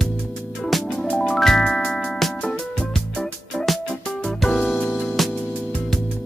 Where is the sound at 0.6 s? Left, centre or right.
Centre.